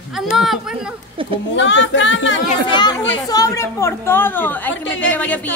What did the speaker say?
Ah, no, pues no. ¿Cómo no, cama, que sea un sobre por todo. Hay que meterle varios billetes.